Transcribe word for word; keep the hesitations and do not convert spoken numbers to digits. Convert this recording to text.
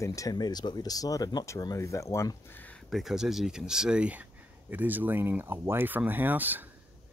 Within ten meters, but we decided not to remove that one because, as you can see, it is leaning away from the house.